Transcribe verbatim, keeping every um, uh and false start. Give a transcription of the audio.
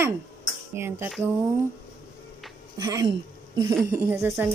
Yan, tatlong nasa.